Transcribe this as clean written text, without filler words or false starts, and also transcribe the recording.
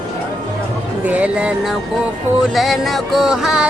Bell नको, फुल नको, हार.